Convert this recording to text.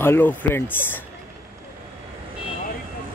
Hello friends.